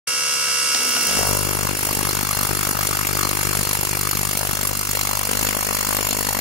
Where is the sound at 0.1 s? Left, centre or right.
Centre.